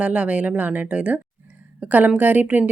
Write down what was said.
കളറിൽ അവൈലബിൾ ആണ് കേട്ടോ ഇത്. കലംകാരി പ്രിന്റ്.